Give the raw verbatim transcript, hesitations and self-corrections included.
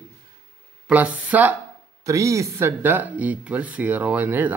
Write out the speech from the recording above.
plus three z equal zero എന്ന് എഴുതാം.